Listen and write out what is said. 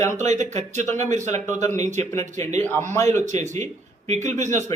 10th అయితే ఖచ్చితంగా మీరు సెలెక్ట్ అవుతారు, నేను చెప్పినట్టు చేయండి. అమ్మాయిలు వచ్చేసి పికిల్ బిజినెస్.